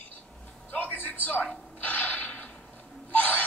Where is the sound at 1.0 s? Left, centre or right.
Left.